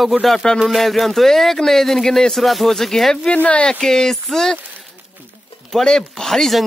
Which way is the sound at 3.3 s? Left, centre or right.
Left.